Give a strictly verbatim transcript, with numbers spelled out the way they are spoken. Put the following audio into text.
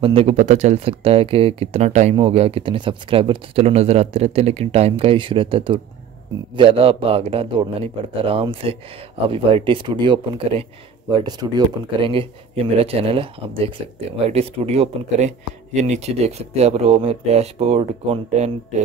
बंदे को पता चल सकता है कि कितना टाइम हो गया, कितने सब्सक्राइबर तो चलो नज़र आते रहते हैं, लेकिन टाइम का इशू रहता है, तो ज़्यादा भागना दौड़ना नहीं पड़ता। आराम से आप Y T studio open करें, Y T studio open करेंगे, ये मेरा चैनल है, आप देख सकते हैं। Y T studio open करें, ये नीचे देख सकते हैं आप रो में डैशबोर्ड, कंटेंट।